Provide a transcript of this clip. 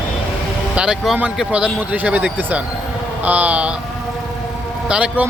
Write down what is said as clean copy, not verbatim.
তারেক রহমানকে প্রধানমন্ত্রী হিসেবে দেখতে চান। তারেক রহমান।